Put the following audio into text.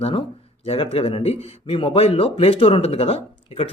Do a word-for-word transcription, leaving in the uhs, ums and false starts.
జాగ్రత్తగా వినండి. మీ మొబైల్లో ప్లే స్టోర్ ఉంటుంది కదా, ఇక్కడ.